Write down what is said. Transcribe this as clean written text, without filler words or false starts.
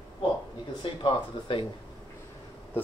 Well, you can see part of the thing.